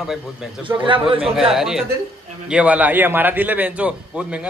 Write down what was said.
भाई बहुत बेंचो, बहुत महंगा है यार ये वाला, ये हमारा दिल है बेंचो, बहुत महंगा।